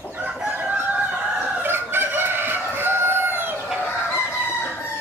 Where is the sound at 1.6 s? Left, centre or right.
Right.